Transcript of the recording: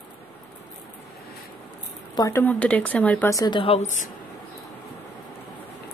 Bottom of the deck से हमारे पास है the house.